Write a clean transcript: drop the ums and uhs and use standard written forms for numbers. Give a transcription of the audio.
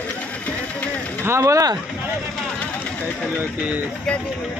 हाँ बोला। कहै छलियै कि।